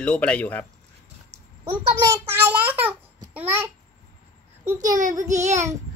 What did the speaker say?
รูปอะไรอยู่ครับ อุลตร้าแมนตายแล้วเห็นไหม เมื่อกี้เอง